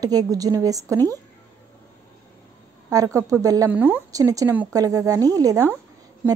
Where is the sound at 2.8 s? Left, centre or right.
Centre.